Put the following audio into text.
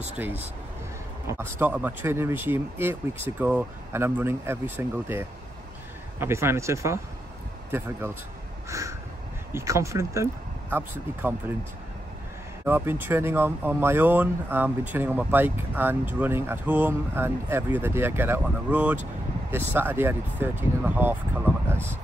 Trustees. I started my training regime 8 weeks ago and I'm running every single day. Have you found it so far? Difficult. You confident though? Absolutely confident. I've been training on my own, I've been training on my bike and running at home, and every other day I get out on the road. This Saturday I did 13.5 kilometres.